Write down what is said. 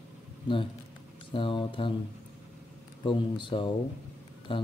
Này, sao thăng 06.